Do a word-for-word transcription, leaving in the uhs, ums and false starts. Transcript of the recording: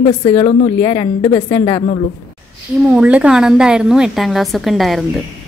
ബസ്സുകളൊന്നുമില്ല, രണ്ട് ബസ്സേ ഉണ്ടായിരുന്നുള്ളൂ. ഈ മുകളിൽ കാണുന്നതായിരുന്നു എട്ടാം ക്ലാസ്സൊക്കെ ഉണ്ടായിരുന്നത്.